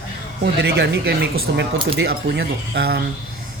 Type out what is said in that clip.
Oh, dire gani kay may customer po today apo niya dok.